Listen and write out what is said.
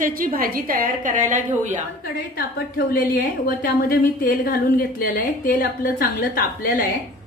त्याची भाजी तयार करायला घेऊया. कढई तापत ठेवलेली आहे व त्यामध्ये मी तेल घालून घेतलेलं आहे. तेल आपलं चांगलं तापलेलं आहे.